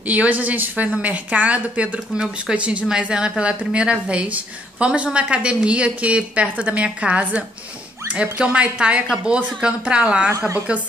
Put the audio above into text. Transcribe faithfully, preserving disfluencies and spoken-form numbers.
E hoje a gente foi no mercado, Pedro comeu biscoitinho de maisena pela primeira vez. Fomos numa academia aqui perto da minha casa. É porque o Muay Thai acabou ficando pra lá, acabou que eu